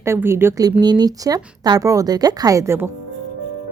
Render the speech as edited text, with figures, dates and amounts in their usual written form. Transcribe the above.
একটা video clip নিয়ে নিচ্ছিলাম, তারপর ওদেরকে খাইয়ে দেবো।